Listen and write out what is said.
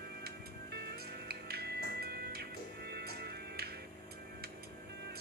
(no speech)